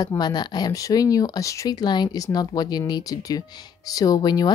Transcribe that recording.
Manner I am showing you, a straight line is not what you need to do. So when you are